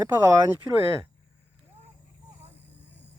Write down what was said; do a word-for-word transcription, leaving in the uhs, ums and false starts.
대파가 많이 필요해.